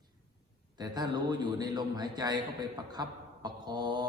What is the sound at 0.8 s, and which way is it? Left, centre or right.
A man's voice, centre.